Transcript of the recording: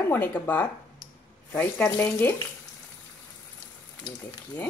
होने के बाद फ्राई कर लेंगे। ये देखिए।